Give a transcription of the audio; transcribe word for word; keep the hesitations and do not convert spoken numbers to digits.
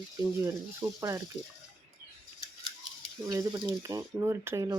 பிஞ்சு வருது. சூப்பராக இருக்குது. இவ்வளோ இது பண்ணியிருக்கேன். இன்னொரு ட்ரேயில்.